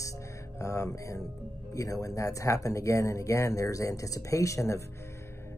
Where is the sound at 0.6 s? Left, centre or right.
Left.